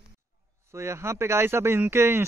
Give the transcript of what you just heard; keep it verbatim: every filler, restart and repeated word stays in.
तो यहाँ पे गाइस अब इनके।